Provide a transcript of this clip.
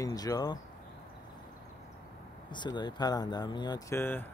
اینجا صدای پرنده هم میاد که.